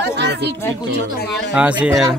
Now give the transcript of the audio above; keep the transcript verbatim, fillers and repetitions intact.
Así era.